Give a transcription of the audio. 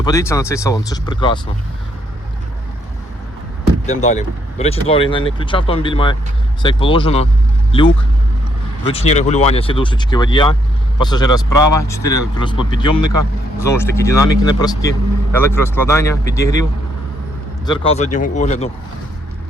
Подивіться на цей салон, це ж прекрасно. Йдемо далі. До речі, два оригінальних ключа автомобіль має, все як положено. Люк, ручні регулювання сідушечки водія, пасажира справа, 4 електросклопідйомника, знову ж таки динаміки непрості, електроскладання, підігрів дзеркал заднього огляду.